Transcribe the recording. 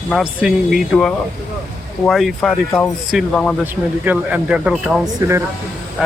Nursing Midwifery Council, Bangladesh Medical and Dental কাউন্সিলের।